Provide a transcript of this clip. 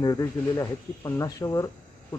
निर्देश दिलेले आहेत की 50च्या वर.